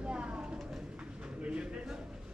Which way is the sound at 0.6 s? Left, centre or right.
Centre.